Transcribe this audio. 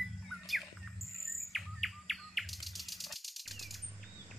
(no speech)